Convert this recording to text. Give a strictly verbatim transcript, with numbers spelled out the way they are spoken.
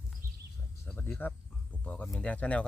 สวัสดีครับผมปอกับเมียงแดง Channel.